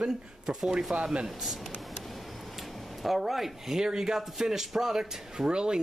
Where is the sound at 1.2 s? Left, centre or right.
Centre.